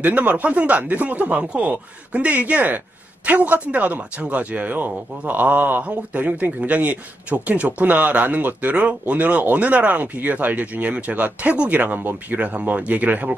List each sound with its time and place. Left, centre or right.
0.0 s speech: right
12.4 s speech: right